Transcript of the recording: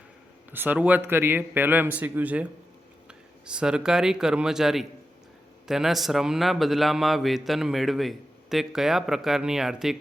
તો શરૂઆત કરીએ. પહેલો એમસીક્યુ છે, સરકારી કર્મચારી તેના શ્રમના બદલામાં વેતન મેળવે તે કયા પ્રકારની આર્થિક